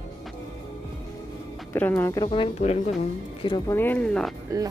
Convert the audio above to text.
Pero no le quiero poner puro algodón. Quiero poner la.